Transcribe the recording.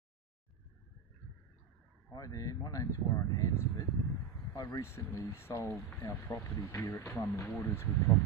Hi there, my name's Warren Hansford. I recently sold our property here at Columbia Waters with Property.